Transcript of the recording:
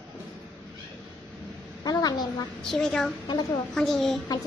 Number one name what? 徐维洲。 Number two? 黄景瑜。黄。